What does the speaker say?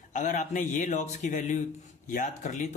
अगर आपने ये लॉग्स की वैल्यू याद कर ली तो।